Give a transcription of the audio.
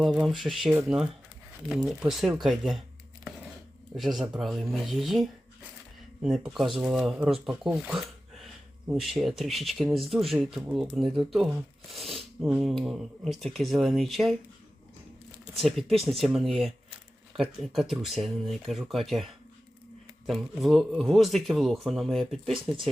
Вам, що ще одна посилка йде. Вже забрали ми її. Не показувала розпаковку, тому що я трішечки не здужую, то було б не до того. Ось такий зелений чай. Це підписниця в мене є Катруся, я на неї кажу, Катя. Там Гвоздики влог, вона моя підписниця.